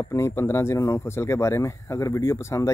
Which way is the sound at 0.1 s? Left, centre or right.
Left.